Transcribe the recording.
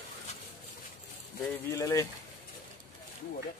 Baby lele. Dua, dek.